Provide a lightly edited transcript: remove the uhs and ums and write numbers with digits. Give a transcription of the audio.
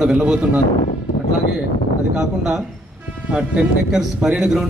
వెళ్ళబోతున్నారు. అట్లాగే అది కాకుండా 10 acres parade ground.